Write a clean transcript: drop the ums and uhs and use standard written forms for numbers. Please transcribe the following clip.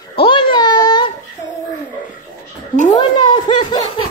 Hola. Hola.